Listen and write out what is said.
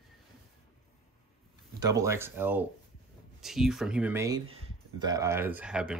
Double XL tee from Human Made that I have been